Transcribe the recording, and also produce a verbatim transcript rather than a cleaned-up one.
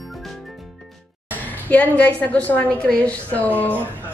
Yan guys, nagustuhan ni Krish. So,